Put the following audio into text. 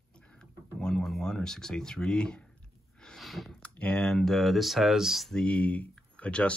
111 or 6A3. And this has the adjust.